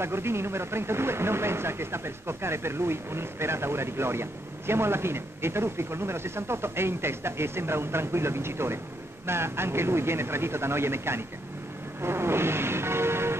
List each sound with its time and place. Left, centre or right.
0.0 s speech: right
12.0 s vehicle: right